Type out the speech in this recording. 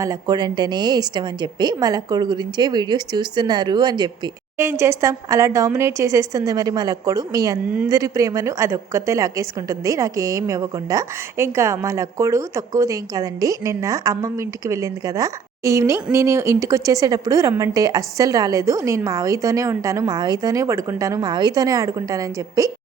మా లక్కోడంటేనే ఇష్టం అని చెప్పి, మా లక్కోడు గురించే వీడియోస్ చూస్తున్నారు అని చెప్పి. ఏం చేస్తాం, అలా డామినేట్ చేసేస్తుంది మరి మా లక్కోడు. మీ అందరి ప్రేమను అదొక్కతే లాగేసుకుంటుంది, నాకేం ఇవ్వకుండా. ఇంకా మా లక్కోడు తక్కువదేం కాదండి. నిన్న అమ్మమ్మ ఇంటికి వెళ్ళింది కదా, ఈవినింగ్ నేను ఇంటికి వచ్చేసేటప్పుడు రమ్మంటే అస్సలు రాలేదు. నేను మావయ్యతోనే ఉంటాను, మావయ్యతోనే పడుకుంటాను, మావయ్యతోనే ఆడుకుంటానని చెప్పి.